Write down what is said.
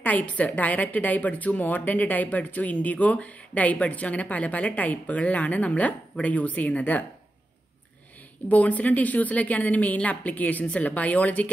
Types, direct dye പഠിച്ചു, Mordaunt dye പഠിച്ചു, IndiGo dye പഠിച്ചു. അങ്ങനെ പല പല ടൈപ്പുകളിലാണ് നമ്മൾ ഇവിടെ യൂസ് ചെയ്യുന്നത്. ബോൺസിലും ടിഷ്യൂസിലൊക്കെയാണ് ഇതിന് മെയിൻ ആപ്ലിക്കേഷൻസ് ഉള്ളത്. ബയോളജിക്കൽ.